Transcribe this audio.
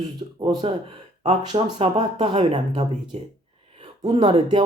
Olsa akşam sabah daha önemli tabii ki. Bunları.